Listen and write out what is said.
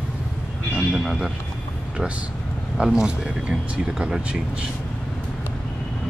And another truss almost there. You can see the color change.